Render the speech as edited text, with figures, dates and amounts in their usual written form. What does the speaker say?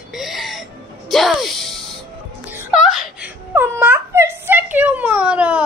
मम्मा फिर से क्यों मारा?